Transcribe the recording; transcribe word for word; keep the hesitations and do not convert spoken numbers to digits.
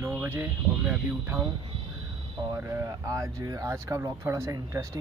नौ बजे और मैं अभी उठा हूँ। और आज आज का व्लॉग थोड़ा सा इंटरेस्टिंग।